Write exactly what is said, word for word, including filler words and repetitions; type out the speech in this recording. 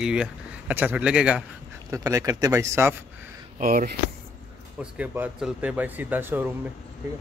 हुई है, अच्छा थोड़ी लगेगा। तो पहले करते भाई साफ और उसके बाद चलते भाई सीधा शोरूम में, ठीक है।